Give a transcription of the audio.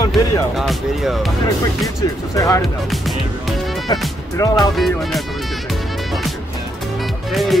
On video. On video. I'm doing a quick YouTube, so say hi to them. Hey, everyone. They don't allow video in there, so we can take pictures. Hey.